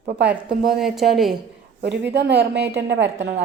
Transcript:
ഇപ്പോൾ പരത്തുമ്പോൾ എന്ന് വെച്ചാൽ ഒരുവിധം നേർമയായിട്ട് തന്നെ പരത്തണം.